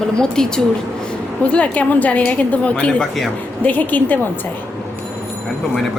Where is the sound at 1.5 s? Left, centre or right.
Left.